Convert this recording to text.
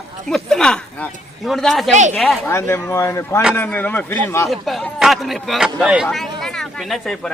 முத்தமா இவனுதான் ஆசை உனக்கு. அந்த குழந்தை ரொம்ப பிரியமா. இப்ப பாத்துமா இப்போ. டேய், இப்ப என்ன செய்ய போற?